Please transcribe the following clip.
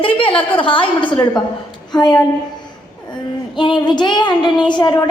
திருப்பி எல்லாருக்கும் ஒரு ஹாய் மட்டும் சொல்லிடுப்பா. ஹாய் ஆல், என்னை விஜய் ஆண்டனி சாரோட.